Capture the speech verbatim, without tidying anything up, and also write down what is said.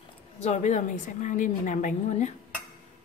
Rồi bây giờ mình sẽ mang đi mình làm bánh luôn nhé.